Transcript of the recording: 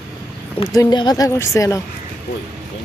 দুনিয়া পাতা করছে না।